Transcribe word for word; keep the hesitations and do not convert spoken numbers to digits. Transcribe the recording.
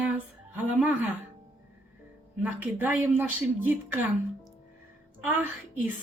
Нас галамага. Накидаємо нашим діткам. Ах, і.